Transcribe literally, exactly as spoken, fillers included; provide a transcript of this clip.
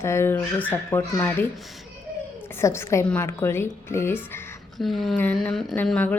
ಇರೋರು ಸಪೋರ್ಟ್ ಮಾಡಿ, ಸಬ್ಸ್ಕ್ರೈಬ್ ಮಾಡ್ಕೊಳ್ಳಿ ಪ್ಲೀಸ್. ನಮ್ಮ ನನ್ನ ಮಗಳು.